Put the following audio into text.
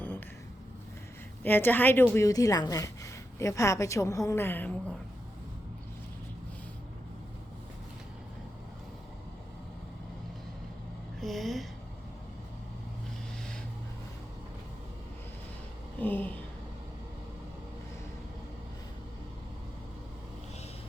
เดี๋ยวจะให้ดูวิวทีหลังนะ เดี๋ยวพาไปชมห้องน้ำก่อน เอ๊ะ นี่